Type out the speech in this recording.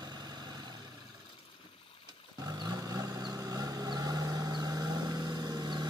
(no speech)